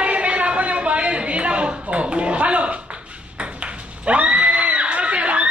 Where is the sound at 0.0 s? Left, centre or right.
Right.